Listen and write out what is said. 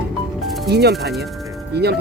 2년 반이요? 2년.